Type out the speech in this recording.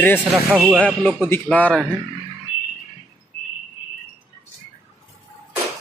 Dress रखा हुआ है, आप लोग को दिखला रहे हैं।